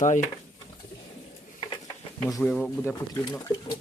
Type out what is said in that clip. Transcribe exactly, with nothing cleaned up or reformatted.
Можливо, буде потрібно.